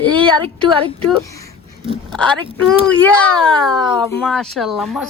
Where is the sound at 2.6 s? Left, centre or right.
Centre.